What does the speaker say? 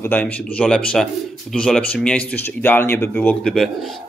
Wydaje mi się dużo lepsze, w dużo lepszym miejscu. Jeszcze idealnie by było, gdyby